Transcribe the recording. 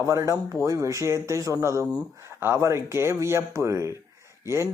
அவரிடம் போய் விஷயத்தை சொன்னதும் அவருக்கே வியப்பு. என்